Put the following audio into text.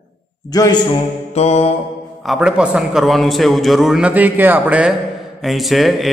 જોઈશું. તો આપણે પસંદ કરવાનું છે, એવું જરૂરી નથી કે આપણે અહીં છે.